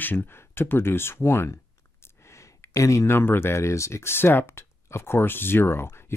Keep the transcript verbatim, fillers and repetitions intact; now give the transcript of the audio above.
To produce one. Any number, that is, except, of course, zero.